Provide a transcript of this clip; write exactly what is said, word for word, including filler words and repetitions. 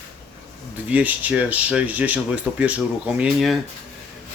dwieście sześćdziesiąt, bo jest to pierwsze uruchomienie.